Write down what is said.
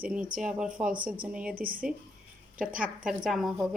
যে নিচে আবার ফলসের জন্য ইয়ে দিচ্ছি, এটা থাক থাক জামা হবে।